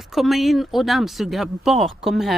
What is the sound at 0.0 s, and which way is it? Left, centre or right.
Speech, centre.